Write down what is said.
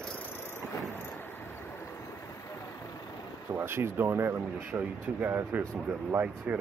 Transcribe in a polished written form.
So while she's doing that, let me just show you two guys. Here's some good lights here.